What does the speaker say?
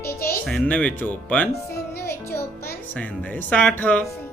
48. 96 54. 96 54. 96 60.